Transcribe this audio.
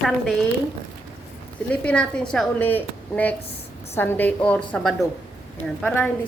Sunday. Silipin natin siya uli next Sunday or Sabado. Yan, para hindi